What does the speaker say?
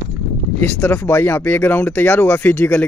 इस तरफ भाई यहाँ पे ग्राउंड तैयार हुआ फिजिकल।